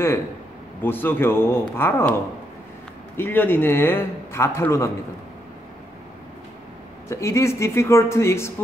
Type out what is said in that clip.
못 써, 겨우. 봐라. 1년 이내에 다 탄로납니다. 자, it is difficult to explain.